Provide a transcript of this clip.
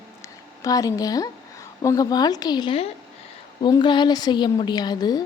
பாருங்க, உங்கள் வாழ்க்கையில் உங்களால் செய்ய முடியாது.